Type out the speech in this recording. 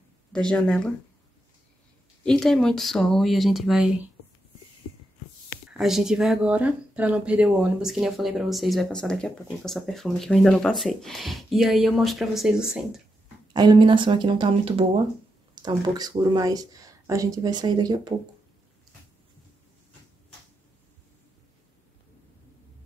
Da janela. E tem muito sol e a gente vai agora, pra não perder o ônibus, que nem eu falei pra vocês, vai passar daqui a pouco. Vou passar perfume que eu ainda não passei. E aí eu mostro pra vocês o centro. A iluminação aqui não tá muito boa, tá um pouco escuro, mas a gente vai sair daqui a pouco.